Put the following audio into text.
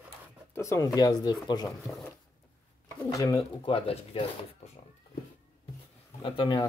To są gwiazdy w porządku. Będziemy układać gwiazdy w porządku. Natomiast